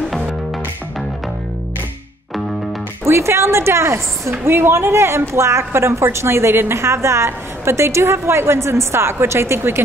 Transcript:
We found the desk. We wanted it in black, but unfortunately they didn't have that. But they do have white ones in stock, which I think we can